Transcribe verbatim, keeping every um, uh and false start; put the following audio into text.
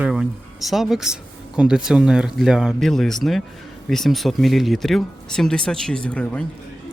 Гривень. Савекс, кондиціонер для білизни вісімсот мілілітрів, сімдесят шість гривень.